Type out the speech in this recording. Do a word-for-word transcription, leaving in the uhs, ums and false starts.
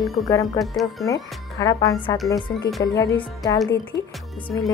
को गर्म करते हुए उसमें खड़ा पाँच सात लहसुन की कलियाँ भी डाल दी थी। उसमें।